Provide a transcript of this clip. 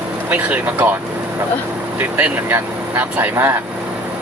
ไม่เคยมาก่อนแบบตื่นเต้นเหมือนกัน น้ำใสมาก